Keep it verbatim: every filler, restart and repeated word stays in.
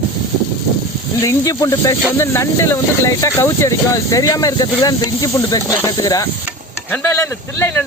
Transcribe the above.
இந்த இஞ்சி பூண்டு பேஸ்ட் வந்து நண்டுல வந்து லைட்டா கவுச்சி அடிக்கும். அது தெரியாம இருக்கிறதுக்கு தான் இந்த இஞ்சி பூண்டு பேஸ்ட் நான் சேர்த்துக்கிறேன். நண்பர்களே, இந்த தில்லை நண்டு.